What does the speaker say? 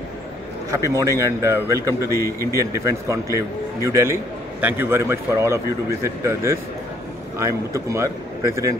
Happy morning and welcome to the Indian Defence Conclave, New Delhi. Thank you very much for all of you to visit this. I'm Muthukumar, President